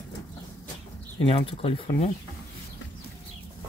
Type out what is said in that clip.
E neamțul californian.